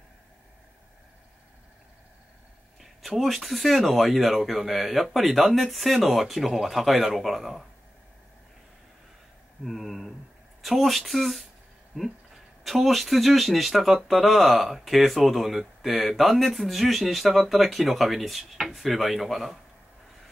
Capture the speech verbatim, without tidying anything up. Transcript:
調湿性能はいいだろうけどね、やっぱり断熱性能は木の方が高いだろうからな。うん。調湿、ん調湿重視にしたかったら珪藻土を塗って、断熱重視にしたかったら木の壁にすればいいのかな。